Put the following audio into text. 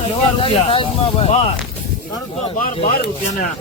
11 રૂપિયા, 12, 312, 12 રૂપિયાના.